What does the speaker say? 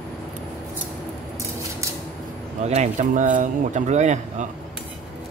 Rồi cái này 150 này. Đó.